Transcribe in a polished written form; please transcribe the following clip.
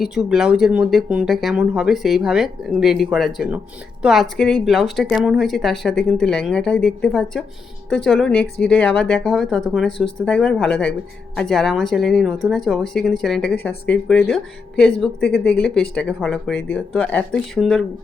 কিছু ব্লাউজের মধ্যে কোনটা কেমন হবে সেইভাবে রেডি করার জন্য। তো আজকের এই ব্লাউজটা কেমন হয়েছে তার সাথে কিন্তু লেহেঙ্গাটাই দেখতে পাচ্ছ। তো চলো নেক্সট ভিডিও আবার দেখা হবে, ততক্ষণে সুস্থ থাকবে আর ভালো থাকবে। আর যারা আমার চ্যানেলে নতুন আছে অবশ্যই কিন্তু চ্যানেলটাকে সাবস্ক্রাইব করে দিও, ফেসবুক থেকে দেখলে পেজটাকে ফলো করে দিও। তো এতই সুন্দর।